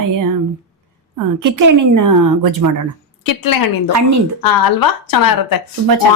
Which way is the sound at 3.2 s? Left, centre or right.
Left.